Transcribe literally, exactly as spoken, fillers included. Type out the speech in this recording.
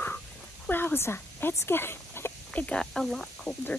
Wowza, it's getting, it got a lot colder.